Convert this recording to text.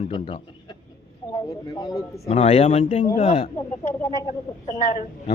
అంటుంటాం. మనం అయ్యామంటే ఇంకా. ఉండకూడదనే కదా చెప్తున్నారు.